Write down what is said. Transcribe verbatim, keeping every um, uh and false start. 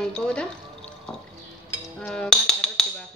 Booda marqa irratti.